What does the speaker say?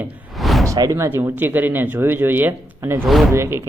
સાઈડમાંથી ઊંચી કરીને જોવી જોઈએ અને જોવું જોઈએ કે.